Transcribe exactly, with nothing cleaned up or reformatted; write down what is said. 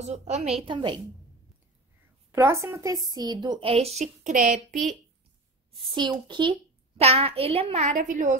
Amei também. Próximo tecido é este crepe silk, tá? Ele é maravilhoso.